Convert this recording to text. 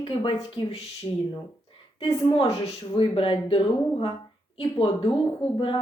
Батьківщину. Ти зможеш вибрать друга і по духу брата.